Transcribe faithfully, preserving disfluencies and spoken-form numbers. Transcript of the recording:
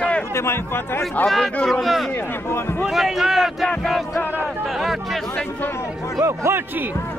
Du-te mai în față, hai să Am vândut România. Unde e libertatea în țara asta? Acestei țări? Bă, holcii!